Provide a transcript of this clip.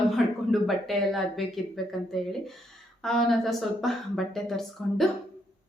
ಮಾಡಿಕೊಂಡು ಬಟ್ಟೆ ಎಲ್ಲ ಅದು ಬೇಕಿದ್ಬೇಕಂತ ಹೇಳಿ ಅವನ ಹತ್ರ ಸ್ವಲ್ಪ ಬಟ್ಟೆ ತರಿಸ್ಕೊಂಡು.